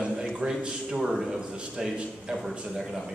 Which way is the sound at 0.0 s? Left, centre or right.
Centre.